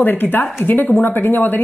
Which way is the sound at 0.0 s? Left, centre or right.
Left.